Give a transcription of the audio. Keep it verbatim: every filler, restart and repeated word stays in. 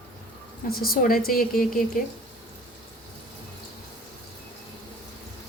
असं सोडायचं एक एक एक एक.